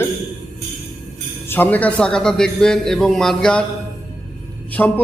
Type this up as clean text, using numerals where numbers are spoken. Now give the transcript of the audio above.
সামনেকার চাকাটা দেখবেন এবং মাডগার্ড সম্পূর্ণ।